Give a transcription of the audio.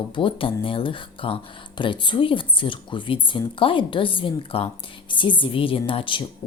Робота нелегка. Працює в цирку від дзвінка й до дзвінка. Всі звірі, наче.